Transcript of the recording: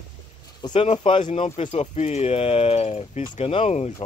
Você não faz em nome de pessoa física não, João?